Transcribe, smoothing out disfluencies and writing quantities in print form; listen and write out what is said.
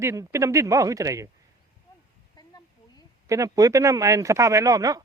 ดินเป็นน้ำดินบ่หรือจะได เป็นน้ำปุ๋ย เป็นน้ำปุ๋ยเป็นน้ำไอ้สภาพแวดล้อมเนาะ